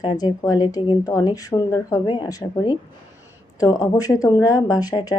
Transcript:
কাজের কোয়ালিটি কিন্তু অনেক সুন্দর হবে আশা করি। তো অবশ্যই তোমরা বাসায় ট্রাই।